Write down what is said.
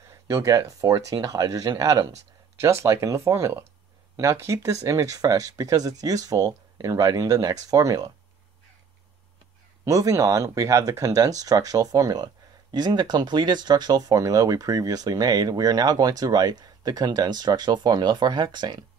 You'll get 14 hydrogen atoms, just like in the formula. Now keep this image fresh because it's useful in writing the next formula. Moving on, we have the condensed structural formula. Using the completed structural formula we previously made, we are now going to write the condensed structural formula for hexane.